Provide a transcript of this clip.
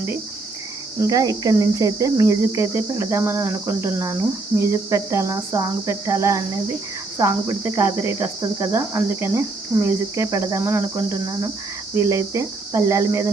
ఇంకా ఇక్కడి నుంచి అయితే మ్యూజిక్ అయితే పెడదామని అనుకుంటున్నాను. మ్యూజిక్ పెట్టాలా సాంగ్ పెట్టాలా అనేది, సాంగ్ పెడితే కాపీరైట్ వస్తుంది కదా, అందుకని మ్యూజిక్కే పెడదామని అనుకుంటున్నాను. వీళ్ళైతే పళ్ళాల మీద.